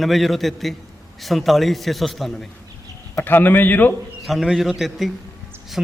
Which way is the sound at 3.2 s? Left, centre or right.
Left.